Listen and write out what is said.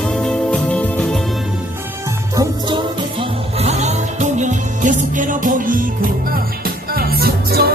동쪽에서 바라보면 여섯 개로 보이고 서쪽.